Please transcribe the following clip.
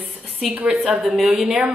Secrets of the Millionaire.